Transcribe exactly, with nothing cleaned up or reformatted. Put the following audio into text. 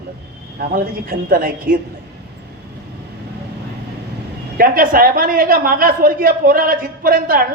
आम्हाला त्याची खंत नाही, खेद नाही. कारण का साहेबांनी एका मागासवर्गीय पोराला जिथपर्यंत आणलं.